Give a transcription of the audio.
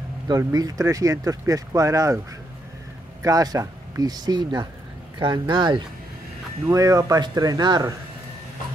2300 pies cuadrados. Casa, piscina, canal, nueva para estrenar.